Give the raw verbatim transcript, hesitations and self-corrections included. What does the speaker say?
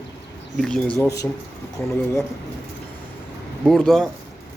Bilginiz olsun bu konuda da. Burada.